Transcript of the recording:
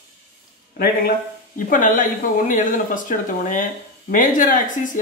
ரைட்டுங்களா? இப்போ நல்லா இப்போ ஒன்று எழுதணும். ஃபர்ஸ்ட் எடுத்த உடனே மேஜர் ஆக்சிஸ்.